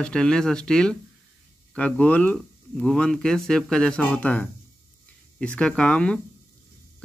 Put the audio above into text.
Stainless steel का गोल गुंबद के शेप का जैसा होता है। इसका काम।